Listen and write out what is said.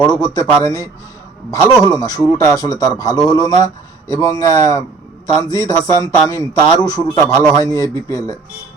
বড় করতে পারেনি, ভালো হলো না শুরুটা, আসলে তার ভালো হলো না। এবং তানজিদ হাসান তামিম, তারও শুরুটা ভালো হয়নি এই বিপিএলে।